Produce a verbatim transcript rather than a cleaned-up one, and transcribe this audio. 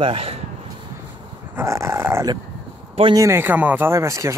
À, à le pogner dans les commentaires parce que.